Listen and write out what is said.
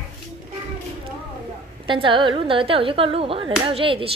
Tais ntxawm, lub ntawd tej zaum yog koj lub lawv dau ze tiam sis.